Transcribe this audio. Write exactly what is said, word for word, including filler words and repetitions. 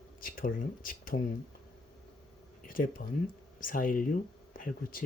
직통, 직통 휴대폰 사일육 팔구칠.